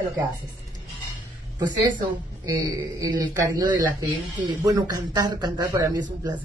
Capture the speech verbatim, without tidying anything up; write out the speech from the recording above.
Lo que haces? Pues eso, eh, el cariño de la gente. Bueno, cantar, cantar para mí es un placer.